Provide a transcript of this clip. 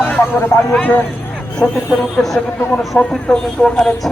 করে দাঁড়িয়েছেন সতীর্থের উদ্দেশ্যে, কিন্তু কোনো সতীর্থ কিন্তু ওখানে।